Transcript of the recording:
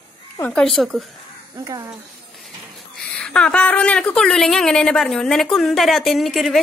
ആ, കഴിച്ചു നോക്ക്. ആ പാറു, നിനക്ക് കൊള്ളൂലെങ്കി അങ്ങനെ തന്നെ പറഞ്ഞു. നിനക്കൊന്നും തരാത്ത എനിക്കൊരു.